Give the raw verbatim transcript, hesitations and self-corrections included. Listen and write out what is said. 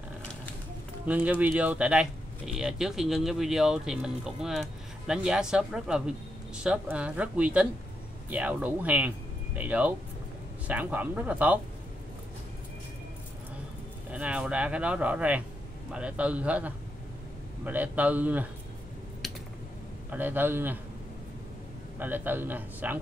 À, ngưng cái video tại đây. Thì trước khi ngưng cái video thì mình cũng đánh giá shop rất là shop rất uy tín, giao đủ hàng đầy đủ, sản phẩm rất là tốt. Cái nào ra cái đó rõ ràng, ba lẻ tư hết à, ba lẻ tư nè, ba lẻ tư nè, ba lẻ tư nè, sản.